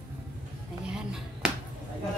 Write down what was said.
Ayan.